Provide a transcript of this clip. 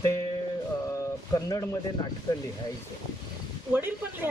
ते कन्नडमध्ये नाटकं लिहायचे. वडील पण.